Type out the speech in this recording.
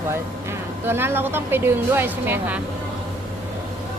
ไว้ ตัวนั้นเราก็ต้องไปดึงด้วยใช่ไหมคะ